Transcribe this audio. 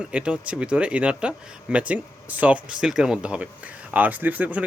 এটা হচ্ছে ভিতরে ইনারটা ম্যাচিং সফট সিল্কের মধ্যে হবে। আর স্লিভসের পোর্শনে।